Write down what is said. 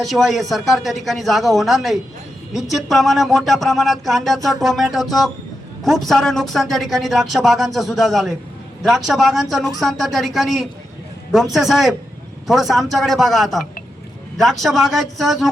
शिवाय हे सरकार त्या ठिकाणी जागा होणार नाही. निश्चित प्रमाणे मोठ्या प्रमाणात कांद्याचं, टोमॅटोचं खूप सारं नुकसान त्या ठिकाणी द्राक्ष बागांचं सुद्धा झालंय. द्राक्ष बागांचं नुकसान तर त्या ठिकाणी, डोमसे साहेब, थोडंसं आमच्याकडे बघा आता, द्राक्ष बागाचं.